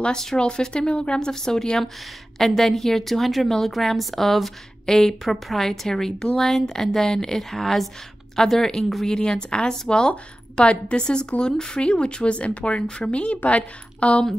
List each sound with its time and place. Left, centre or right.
0.0 s a woman's voice: centre; by 14.2 s left